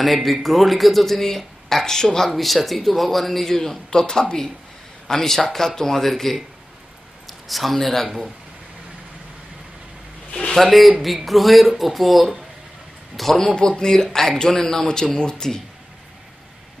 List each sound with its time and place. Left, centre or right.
0.0 s a man's voice: centre
10.5 s a man's voice: centre
13.6 s a man's voice: centre